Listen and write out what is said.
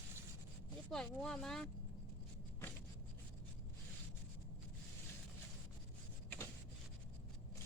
นี่ปล่อยงัวมา